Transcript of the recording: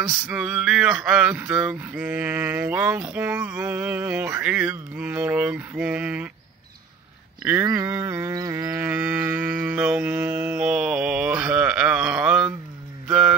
أسلحتكم وخذوا حذركم إن الله أعد.